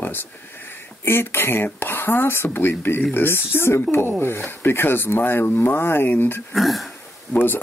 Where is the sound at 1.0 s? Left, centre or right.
Left.